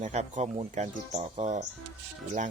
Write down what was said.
นะครับ ข้อมูลการติดต่อก็อยู่ล่าง